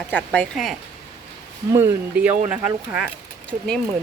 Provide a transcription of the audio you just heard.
จัดไปแค่10,000นะคะ ลูกค้าชุดนี้หมื่น